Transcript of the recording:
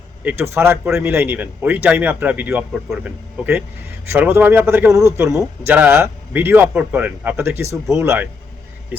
একটু ফারাক করে মিলাই নেবেন, ওই টাইমে আপনারা ভিডিও আপলোড করবেন। ওকে, সর্বপ্রথম আমি আপনাদেরকে অনুরোধ করবো, যারা ভিডিও আপলোড করেন আপনাদের কিছু ভুল হয়,